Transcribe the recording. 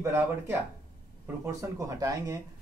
बराबर क्या, प्रोपोर्शन को हटाएंगे।